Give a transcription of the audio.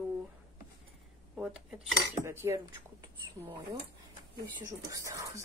Вот это сейчас, ребят, я ручку тут смою. Я сижу просто.